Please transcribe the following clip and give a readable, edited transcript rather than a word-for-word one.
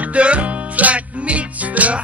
Dirt track meets the